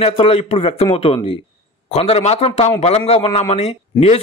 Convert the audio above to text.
నేతల్లో ఇప్పుడు వ్యక్తమవుతోంది. కొందరు మాత్రం తాము బలంగా ఉన్నామని, నియోజక